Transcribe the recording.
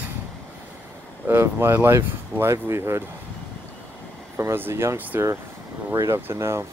Of my livelihood from as a youngster right up to now.